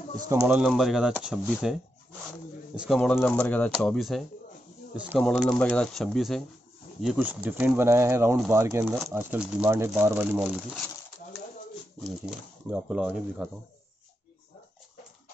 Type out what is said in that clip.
इसका model number 1026 है। इसका मॉडल नंबर 1024 है। इसका मॉडल नंबर 1026 है। ये कुछ डिफरेंट बनाया है राउंड बार के अंदर, आजकल डिमांड है बार वाली मॉडल की। देखिए मैं आपको लगा के दिखाता हूँ।